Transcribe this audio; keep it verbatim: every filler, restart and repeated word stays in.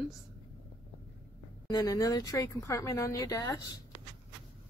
And then another tray compartment on your dash.